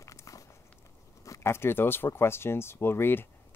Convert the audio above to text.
After those four questions, we'll read